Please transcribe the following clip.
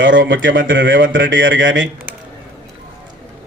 గౌరవ ముఖ్యమంత్రి రేవంత్ రెడ్డి గారు కానీ.